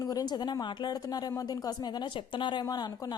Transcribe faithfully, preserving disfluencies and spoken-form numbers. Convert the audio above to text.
గురించి ఏదైనా మాట్లాడుతున్నారేమో, దీనికోసం ఏదైనా చెప్తున్నారేమో అని అనుకున్నాను.